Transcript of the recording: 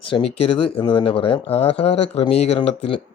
ശ്രമിക്കരുത് എന്ന് തന്നെ പറയാം. ആഹാര ക്രമീകരണത്തിൽ.